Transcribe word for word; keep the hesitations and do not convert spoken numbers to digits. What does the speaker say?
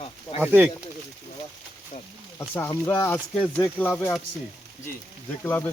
আতিক, আচ্ছা, আমরা আজকে যে ক্লাবে আছি, জি, যে ক্লাবে।